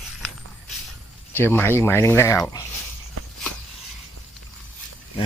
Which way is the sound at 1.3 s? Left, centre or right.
Centre.